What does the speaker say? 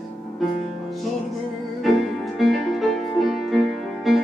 Songbird.